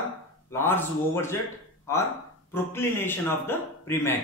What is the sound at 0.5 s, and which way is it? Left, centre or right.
Speech, centre.